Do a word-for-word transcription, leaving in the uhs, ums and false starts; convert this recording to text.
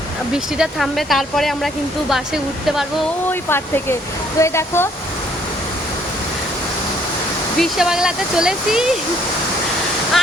বৃষ্টিটা থামবে, তারপরে আমরা কিন্তু বাসে উঠতে পারবো ওই পার থেকে। তো এই দেখো, বিশ্ব বাংলাতে চলেছি।